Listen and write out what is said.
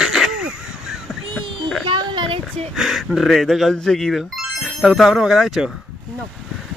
Me cago en la leche. Reto conseguido. ¿Te ha gustado la broma que te ha hecho? No.